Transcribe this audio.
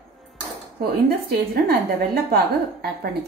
So இந்த ஸ்டேஜில் நான் இந்த வெள்ளைப்பாகு ஆட் பண்ணிக்கிறேன்.